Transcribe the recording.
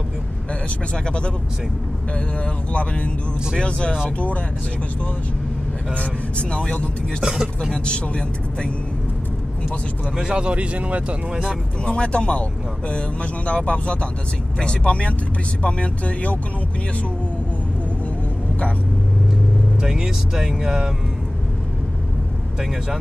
A suspensão é KW? Sim. Regulava em dureza, altura, essas coisas todas. Senão ele não tinha este comportamento excelente que tem, como vocês puderam ver. Mas Já de origem não é assim muito mal. Não é tão mal, mas não dava para abusar tanto, assim. Principalmente eu que não conheço o carro. Tem isso, tem a janta.